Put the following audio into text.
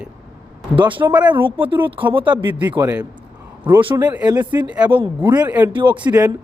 10 নম্বরে রোগ প্রতিরোধ ক্ষমতা বৃদ্ধি করে। রসুনের এলিসিন এবং গুড়ের অ্যান্টিঅক্সিডেন্ট।